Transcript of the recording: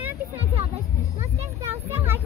Na piscina de rodas. Não esqueça de dar o seu like.